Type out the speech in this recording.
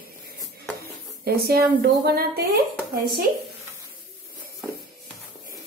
जैसे हम डो बनाते हैं ऐसे।